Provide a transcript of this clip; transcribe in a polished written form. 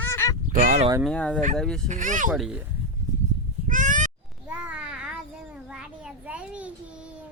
તો હાલો, અમે હવે જઈએ છીએ ઝૂંપડીએ. આજે અમે વાડીએ જવી છીએ.